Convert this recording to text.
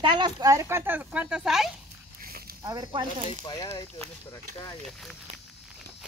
A ver cuántos hay. A ver cuántos. Ahí para allá, ahí te vienes para acá y así.